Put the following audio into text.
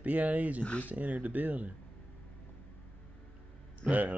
FBI agent just entered the building. That